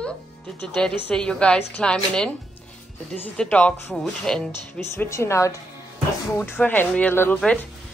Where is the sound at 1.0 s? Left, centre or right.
Centre.